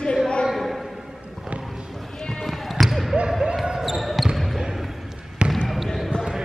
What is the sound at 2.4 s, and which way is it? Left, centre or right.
Basketball bounce, centre.